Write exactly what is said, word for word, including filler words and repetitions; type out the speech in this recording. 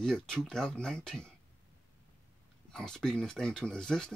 Year two thousand nineteen. I'm speaking this thing to an existence.